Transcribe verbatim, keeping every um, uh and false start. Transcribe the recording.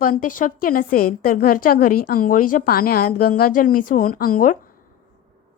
पण ते शक्य नसेल तर घरच्या घरी अंघोळीच्या पाण्यात गंगाजल मिसळून अंघोळ.